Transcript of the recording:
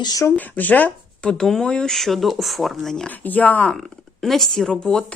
Вже подумаю щодо оформлення. Я не всі роботи.